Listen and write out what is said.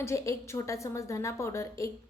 म्हणजे एक छोटा चमच धना पावडर, एक